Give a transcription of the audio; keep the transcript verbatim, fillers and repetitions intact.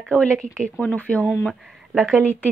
ولكن كيكونوا فيهم la qualité.